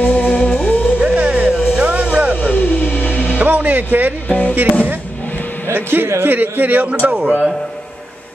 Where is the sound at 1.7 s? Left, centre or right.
Right.